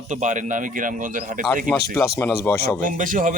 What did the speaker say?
তো বাড়ির না, আমি গ্রামগঞ্জের হাটে 8 মাস প্লাস মাইনাস বয়স হবে। কম বেশি হবে।